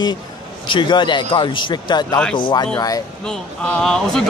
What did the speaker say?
Trigger that got restricted down to 1, right? No, also.